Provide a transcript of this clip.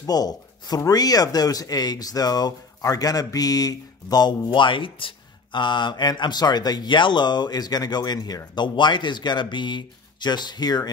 Bowl. 3 of those eggs, though, are going to be the white. And I'm sorry, the yellow is going to go in here. The white is going to be just here.